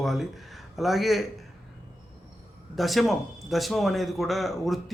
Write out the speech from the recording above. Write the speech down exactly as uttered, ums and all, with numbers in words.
అలాగే దశమం దశమం అనేది కూడా వృత్తి.